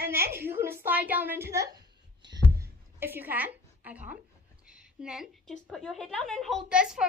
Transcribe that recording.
And then you're going to slide down into them, if you can. I can't. And then just put your head down and hold this for